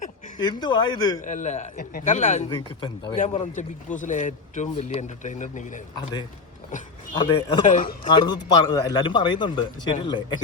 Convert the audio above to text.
എന്തുവാ ഇത്? അല്ല അല്ല, നിങ്ങൾക്കിപ്പോ എന്താ? ഞാൻ പറഞ്ഞ ബിഗ് ബോസിലെ ഏറ്റവും വലിയ എന്റർടൈനർ നിവിനായിരുന്നു. അതെ അതെ, ആണെന്ന് എല്ലാരും പറയുന്നുണ്ട്, ശരിയല്ലേ?